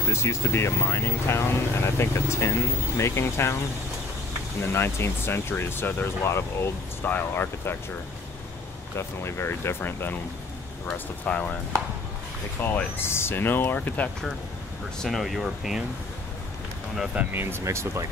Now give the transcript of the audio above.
This used to be a mining town and I think a tin making town in the 19th century, so there's a lot of old style architecture. Definitely very different than the rest of Thailand. They call it Sino architecture or Sino-European. I don't know if that means mixed with like